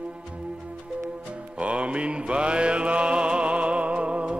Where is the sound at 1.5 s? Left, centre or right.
Right.